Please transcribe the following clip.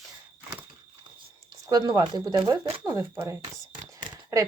Складнуватий буде вибір, ну ви впораєтесь.